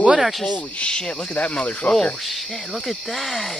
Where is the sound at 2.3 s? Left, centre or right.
Centre.